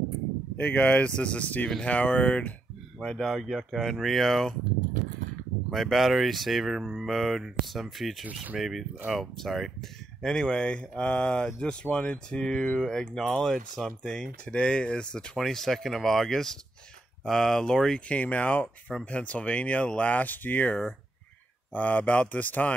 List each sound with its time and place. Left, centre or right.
0.6 s speech: left
3.0 s speech: centre
3.3 s speech: centre
5.7 s speech: centre
13.3 s speech: centre
18.0 s speech: left
21.7 s speech: left